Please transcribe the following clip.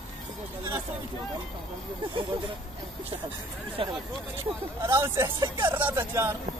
आराम से ऐसे कर रहा था चार।